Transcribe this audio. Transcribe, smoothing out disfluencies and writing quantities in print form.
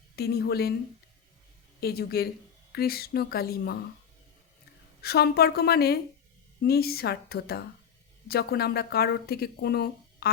তিনি হলেন এ যুগের কৃষ্ণকালী মা। সম্পর্ক মানে নিঃস্বার্থতা। যখন আমরা কারোর থেকে কোনো